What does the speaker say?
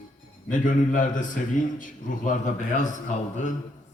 Ne gönüllerde sevinç, ruhlarda beyaz kaldı.